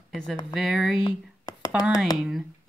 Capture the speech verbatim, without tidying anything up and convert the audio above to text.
is a very fine